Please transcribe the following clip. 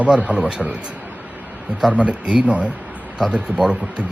সবার ভালোবাসা রয়েছে। তার মানে এই নয় তাদেরকে বড় করতে।